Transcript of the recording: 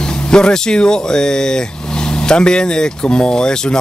Los residuos también, como es una